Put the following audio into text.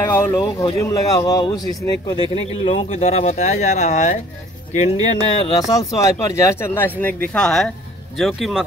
लगा हुआ, लोगों को हुजूम लगा हुआ। उस स्नेक को देखने के लिए लोगों के द्वारा बताया जा रहा है कि Indian Russell's viper जहरचंदा snake दिखा है, जो कि।